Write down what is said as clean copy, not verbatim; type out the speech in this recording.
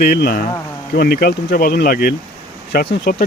देईल ना किंवा निकाल तुमच्या बाजून लागेल, शासन स्वतः.